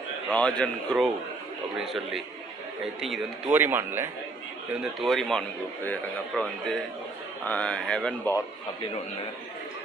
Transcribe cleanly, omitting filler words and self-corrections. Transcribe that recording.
Rajan grove அப்படின்னு சொல்லி I think இது வந்து துவரிமானில், இது வந்து துவரிமான் குரூப்பு. அதுக்கப்புறம் வந்து ஹெவன் பார் அப்படின்னு ஒன்று.